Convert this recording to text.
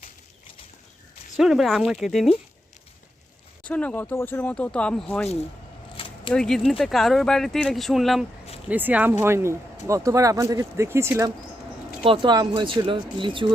শুনুন, এবার আম কেটে নিই। শোন না, গত বছরের মতো তো আম হয়নি। এবার গিদনিতে কারোর বাড়িতেই নাকি শুনলাম বেশি আম হয়নি। গতবার আপনাদেরকে দেখিয়েছিলাম কত আম হয়েছিল, লিচু।